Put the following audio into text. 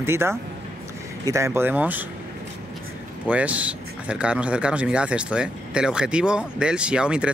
Y también podemos, pues, acercarnos, acercarnos y mirad esto, ¿eh? Teleobjetivo del Xiaomi 13.